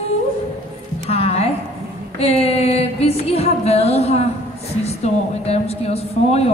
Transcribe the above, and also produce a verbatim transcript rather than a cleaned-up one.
Hej. Øh, hvis I har været her sidste år, endda måske også forrige.